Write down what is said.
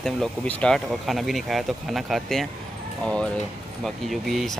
Vlog को भी start, और खाना भी नहीं खाया तो खाना खाते हैं और बाकी जो भी।